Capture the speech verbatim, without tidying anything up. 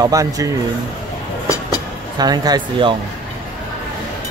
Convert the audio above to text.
搅拌均匀，才能开始用。